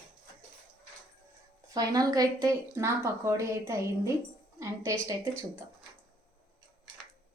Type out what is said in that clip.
ఫైనల్గా అయితే నా పకోడీ అయితే అయ్యింది. అండ్ టేస్ట్ అయితే చూద్దాం.